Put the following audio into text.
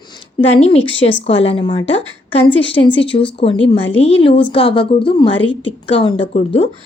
దాన్ని మిక్స్ చేసుకోవాలన్నమాట. కన్సిస్టెన్సీ చూసుకోండి, మరీ లూజ్గా అవ్వకూడదు, మరీ థిక్గా ఉండకూడదు.